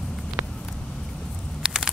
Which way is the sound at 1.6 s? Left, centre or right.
Centre.